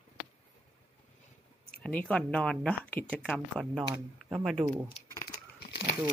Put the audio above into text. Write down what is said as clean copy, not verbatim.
อันนี้ก่อนนอนเนาะกิจกรรมก่อนนอนก็มาดู